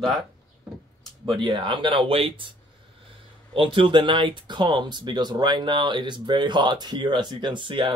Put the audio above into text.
That. But yeah, I'm gonna wait until the night comes, because right now it is very hot here. As you can see,